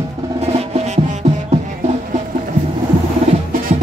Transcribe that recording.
(no speech)